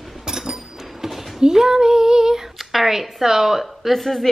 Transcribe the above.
Yummy. All right, so this is the